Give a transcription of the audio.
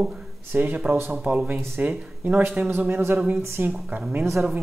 seja para o São Paulo vencer. E nós temos o menos 0,25, cara. Menos 0,25.